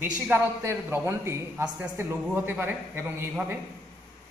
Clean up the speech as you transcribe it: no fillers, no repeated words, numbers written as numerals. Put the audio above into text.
বেশি গাঢ়ত্বের দ্রবণটি আস্তে আস্তে লঘু হতে পারে এবং এইভাবে।